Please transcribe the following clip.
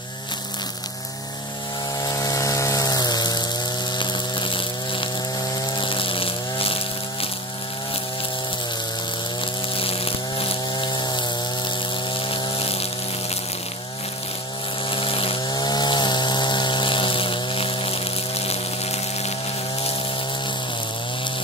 (no speech)